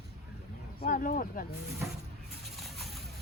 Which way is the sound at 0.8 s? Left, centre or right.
Left.